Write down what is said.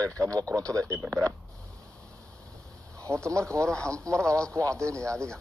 Amaba korontada ee Berbera. Horta marka hore waxaan mar labaad kuu caddaynaya adiga.